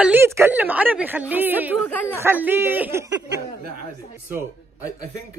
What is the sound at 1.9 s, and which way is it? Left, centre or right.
Speech, centre.